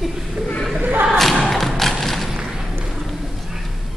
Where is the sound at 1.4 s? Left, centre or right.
Centre.